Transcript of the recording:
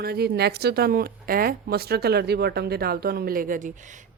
جی۔ نیکسٹ تہانوں ایہہ مسٹرڈ کلر دی باٹم دے نال تہانوں ملے گا جی۔